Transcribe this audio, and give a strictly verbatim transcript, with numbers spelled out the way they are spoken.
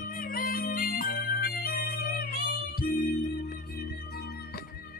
(no speech)